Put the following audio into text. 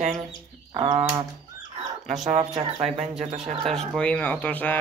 A nasza babcia tutaj będzie, to się też boimy o to, że